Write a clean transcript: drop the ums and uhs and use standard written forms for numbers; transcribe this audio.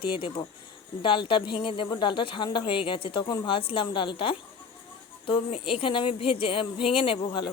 দিয়ে দেব। ডালটা ভেঙে দেব, ডালটা ঠান্ডা হয়ে গেছে, তখন ভাজলাম ডালটা। তো এখানে আমি ভেঙে নেব ভালো।